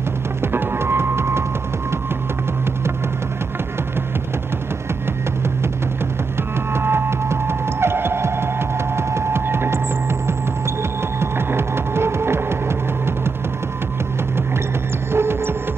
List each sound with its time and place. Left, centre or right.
0.4 s music: right
6.7 s music: right
15.1 s music: right